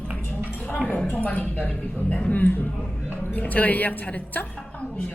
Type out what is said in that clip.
사람들 엄청 많이 기다리고 있던데. 제가 예약 잘했죠? 핫한 곳이야.